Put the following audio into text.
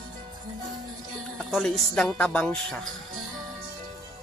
Actually, isdang tabang siya.